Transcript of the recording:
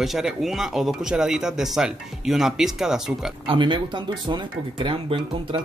Echaré una o dos cucharaditas de sal y una pizca de azúcar. A mí me gustan dulzones porque crean buen contraste.